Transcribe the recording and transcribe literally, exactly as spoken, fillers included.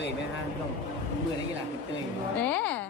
ยไหมฮะต้องเมื่อนี้ล่ะขึ้นเตย เอ๊ะ